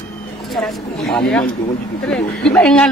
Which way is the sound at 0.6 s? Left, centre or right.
Centre.